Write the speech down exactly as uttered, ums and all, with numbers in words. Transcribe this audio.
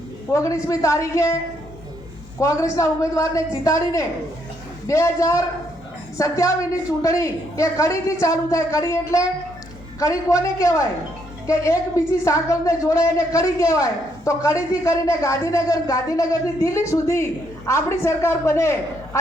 ઓગણીસમી તારીખે કોંગ્રેસના ઉમેદવારને જીતાડીને બે હજાર સત્યાવીસની ચૂંટણી એ કડીથી ચાલુ થાય. કડી એટલે કડી કોને કહેવાય? કે એક બીજી સાંકળને જોડે એને કડી કહેવાય. તો કડીથી કરીને ગાંધીનગર, ગાંધીનગરથી દિલ્હી સુધી આપણી સરકાર બને.